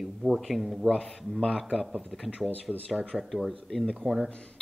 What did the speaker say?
Working rough mock-up of the controls for the Star Trek doors in the corner.